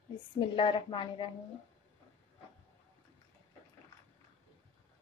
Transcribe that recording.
बिस्मिल्लाहिर्रहमानिर्रहीम।